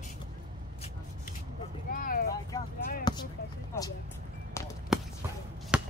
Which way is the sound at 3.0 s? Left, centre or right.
Centre.